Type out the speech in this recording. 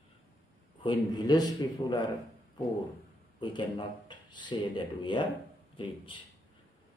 When village people are poor, we cannot say that we are rich.